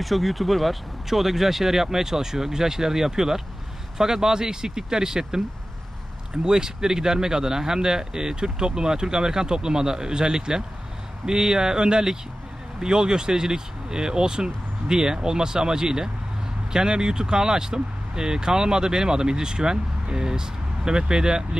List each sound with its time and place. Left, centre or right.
0.0 s speech: centre; by 21.6 s right